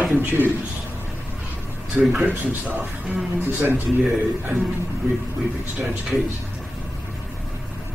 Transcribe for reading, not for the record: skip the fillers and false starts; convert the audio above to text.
Can choose to encrypt some stuff to send to you, and we've exchanged keys.